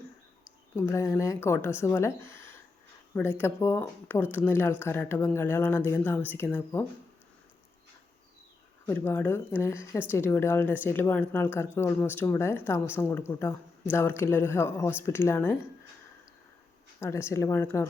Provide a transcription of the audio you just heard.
ഇവിടെ അങ്ങനെ ക്വാർട്ടേഴ്സ് പോലെ. ഇവിടേക്കപ്പോൾ പുറത്തുനിന്നുള്ള ആൾക്കാരാട്ടോ, ബംഗാളികളാണ് അധികം താമസിക്കുന്നത്. ഇപ്പോൾ ഒരുപാട് ഇങ്ങനെ എസ്റ്റേറ്റ് വീടുകളുണ്ട്. എസ്റ്റേറ്റിൽ പണിയെടുക്കുന്ന ആൾക്കാർക്ക് ഓൾമോസ്റ്റും ഇവിടെ താമസം കൊടുക്കും കേട്ടോ. ഇത് അവർക്കുള്ളൊരു ഹോസ്പിറ്റലാണ്. അവിടെ എസ്റ്റേറ്റിൽ പണിയെടുക്കുന്നവർക്ക്.